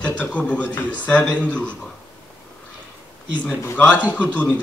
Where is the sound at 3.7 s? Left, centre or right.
Centre.